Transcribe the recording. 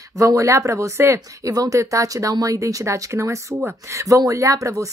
Vão olhar pra você e vão tentar te dar uma identidade que não é sua. Vão olhar pra você.